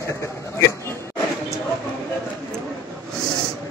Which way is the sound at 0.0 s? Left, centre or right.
Left.